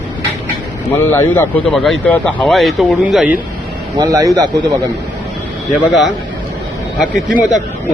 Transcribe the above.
मला लाईव्ह दाखवतो बघा. इथं आता हवा आहे, तो उडून जाईल. मला लाईव्ह दाखवतो बघा मी. हे बघा, हा किती मोठा.